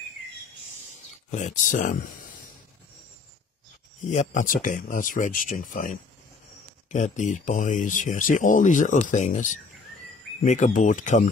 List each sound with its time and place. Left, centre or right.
1.3 s speech: left
4.1 s speech: left